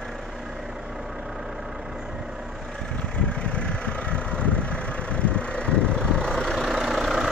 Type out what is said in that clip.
(no speech)